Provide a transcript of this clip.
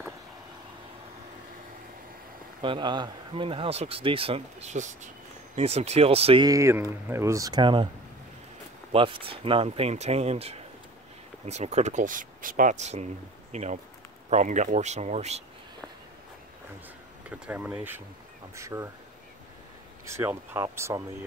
But, I mean, the house looks decent. It's just needs some TLC, and it was kind of left non-maintained in some critical spots, and, you know, problem got worse and worse. Contamination, I'm sure. You see all the pops on the